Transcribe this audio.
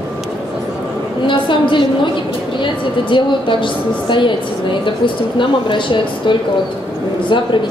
На самом деле многие предприятия это делают также самостоятельно. И, допустим, к нам обращаются только вот за проведением.